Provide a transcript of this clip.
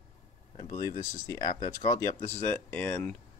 I believe this is the app that's called. Yep, this is it. And